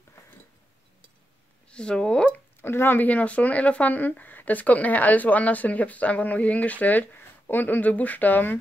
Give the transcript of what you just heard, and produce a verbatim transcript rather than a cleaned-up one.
So. Und dann haben wir hier noch so einen Elefanten. Das kommt nachher alles woanders hin. Ich habe es einfach nur hier hingestellt. Und unsere Buchstaben.